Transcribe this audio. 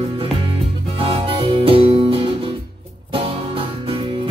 (no speech)